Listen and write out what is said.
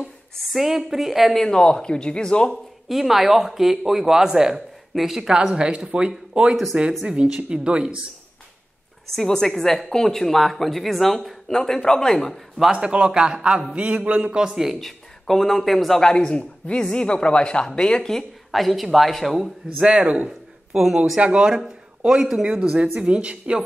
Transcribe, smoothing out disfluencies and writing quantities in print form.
Sempre é menor que o divisor e maior que ou igual a zero. Neste caso, o resto foi 822. Se você quiser continuar com a divisão, não tem problema, basta colocar a vírgula no quociente. Como não temos algarismo visível para baixar bem aqui, a gente baixa o zero. Formou-se agora 8.220 e eu